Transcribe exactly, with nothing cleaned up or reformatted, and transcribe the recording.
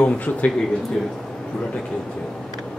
অংশ থেকে গেছে, পুরোটা খেয়েছে।